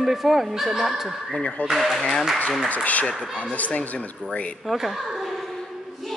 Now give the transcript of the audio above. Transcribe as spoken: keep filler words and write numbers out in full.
Before, and you said not to. When you're holding up a hand, zoom looks like shit, but on this thing, zoom is great. Okay.